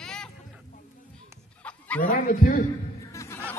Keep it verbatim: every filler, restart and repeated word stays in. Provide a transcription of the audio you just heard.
Yaran thiu.